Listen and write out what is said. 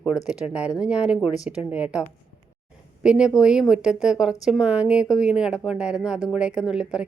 കൊടുത്തിട്ടുണ്ടായിരുന്നു. ഞാനും കുടിച്ചിട്ടുണ്ട് കേട്ടോ. പിന്നെ പോയി മുറ്റത്ത് കുറച്ച് മാങ്ങയൊക്കെ വീണ് കിടപ്പുണ്ടായിരുന്നു. അതും കൂടെയൊക്കെ നുള്ളിപ്പറക്കി.